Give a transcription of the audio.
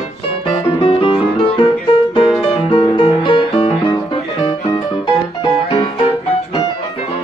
(no speech)